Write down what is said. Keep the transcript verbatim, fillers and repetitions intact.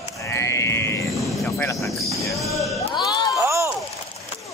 哎，小费了，很可惜。哦。